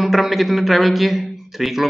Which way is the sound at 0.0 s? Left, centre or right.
Centre.